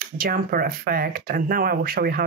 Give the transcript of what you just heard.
jumper effect, and now I will show you how